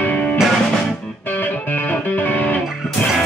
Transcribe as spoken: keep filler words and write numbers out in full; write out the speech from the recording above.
(no speech)